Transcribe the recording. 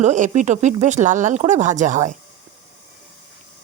এপিট ওপিট বেশ লাল লাল করে ভাজা হয়।